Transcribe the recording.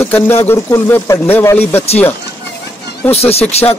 कन्या गुरुकुल में पढ़ने वाली बच्चियां उस शिक्षा।